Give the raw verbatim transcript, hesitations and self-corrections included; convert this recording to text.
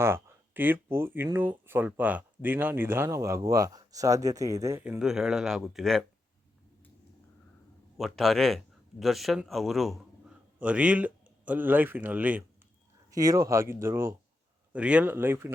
ತೀರ್ಪು ಇನ್ನೂ ಸ್ವಲ್ಪ ದಿನ ನಿಧಾನವಾಗುವ ಸಾಧ್ಯತೆ ಇದೆ ಎಂದು ಹೇಳಲಾಗುತ್ತಿದೆ. ಒಟ್ಟಾರೆ ದರ್ಶನ್ ಅವರು ರೀಲ್ ಲೈಫಿನಲ್ಲಿ ಹೀರೋ ಆಗಿದ್ದರೂ ರಿಯಲ್ ಲೈಫಿನ.